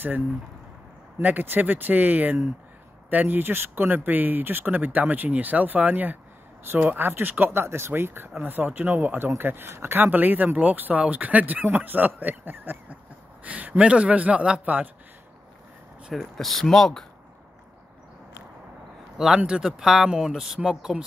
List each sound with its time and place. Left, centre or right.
1.2 s speech: right
16.1 s speech: centre
19.1 s speech: centre